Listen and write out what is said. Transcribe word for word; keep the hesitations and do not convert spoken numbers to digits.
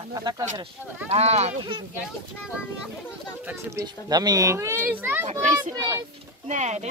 A takhle drž. Tak. Tak si běž. Dami. Tak dej si, ne, dej.